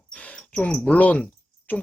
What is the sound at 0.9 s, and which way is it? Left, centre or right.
Speech, left.